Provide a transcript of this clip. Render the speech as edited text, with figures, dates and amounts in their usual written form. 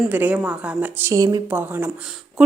விரயமாகாமல் சேமிப்பாகணும்.